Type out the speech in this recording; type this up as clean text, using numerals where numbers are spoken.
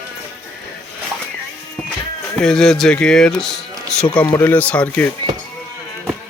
এই যে জেকের সোকাম মডেলের সার্কিট।